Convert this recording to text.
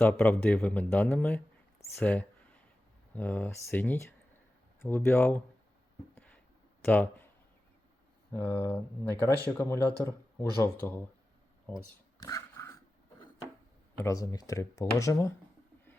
За правдивими даними, це синій Лубіал та найкращий акумулятор у жовтого. Ось. Разом їх три положимо.